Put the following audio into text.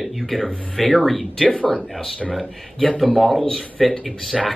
You get a very different estimate, yet the models fit exactly.